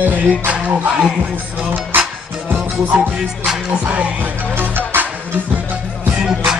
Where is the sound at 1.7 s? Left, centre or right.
Right.